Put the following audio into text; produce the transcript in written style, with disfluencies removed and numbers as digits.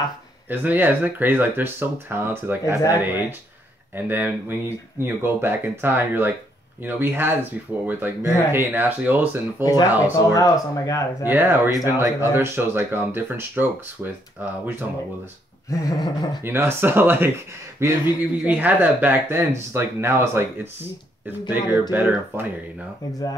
Isn't it? Yeah, isn't it crazy? Like they're so talented, like at that age. And then when you go back in time, you're like, you know, we had this before with like Mary Kate and Ashley Olsen, Full House, Full House. Oh my God, exactly. Yeah, or even like other shows like Different Strokes with what are you talking about, Willis? You know, so like we had that back then. Just like now it's like it's bigger, better, and funnier. You know. Exactly.